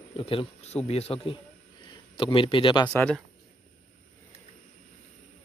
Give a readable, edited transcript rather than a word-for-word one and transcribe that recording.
Eu quero subir, só que tô com medo de perder a passada.